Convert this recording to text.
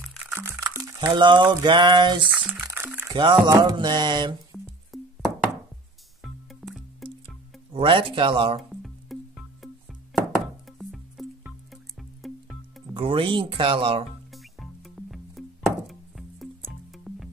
Hello guys, color name red color, green color.